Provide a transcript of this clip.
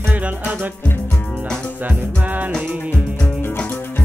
Xidhan adag naasaan irmaanay.